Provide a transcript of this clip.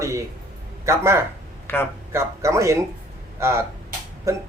ดีกลับมา ครับ กลับมาเห็นเพิ่น